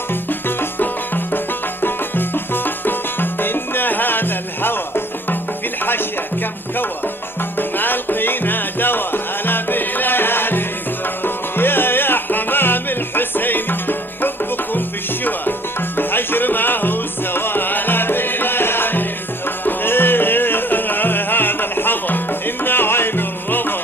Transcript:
إن هذا الهوى في الحشا كم كوى، ما لقينا دواء أنا بليالي. يا حمام الحسين حبكم في الشوى، الحجر ما هو سوا أنا بليالي. هذا الحظر إن عين الرضا.